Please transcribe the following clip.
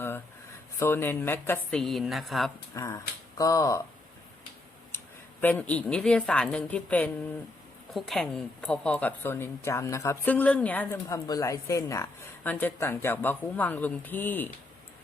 โซเนนแมกกาซีนนะครับ ก็ เป็นอีกนิตยสารหนึ่งที่เป็นคู่แข่งพอๆกับโซเนนจัมนะครับ ซึ่งเรื่องนี้เดิมพันบนลายเส้นอ่ะ มันจะต่างจากบาคุมังตรงที่